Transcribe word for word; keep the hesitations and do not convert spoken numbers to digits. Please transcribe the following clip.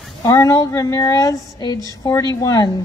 Arnold Ramirez, age forty-one.